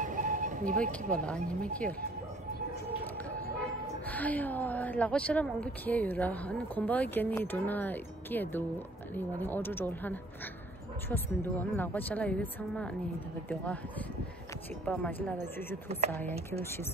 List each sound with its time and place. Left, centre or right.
0.0 s a sound: right
1.1 s a woman's voice: centre
4.1 s a woman's voice: centre